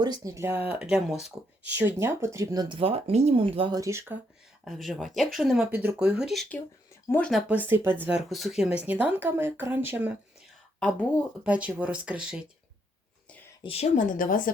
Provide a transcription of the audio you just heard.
Корисні для мозку. Щодня потрібно мінімум два горішка вживати. Якщо нема під рукою горішків, можна посипати зверху сухими сніданками, кранчами або печиво розкришить. І ще в мене до вас